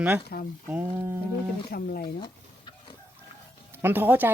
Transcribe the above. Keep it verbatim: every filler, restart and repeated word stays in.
นะ ทำ อ๋อ ไม่รู้จะไปทำอะไรเนาะ มันท้อใจ